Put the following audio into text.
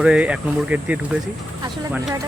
1 নম্বর gate দিয়ে ঢুকেছি। আসলে মানে।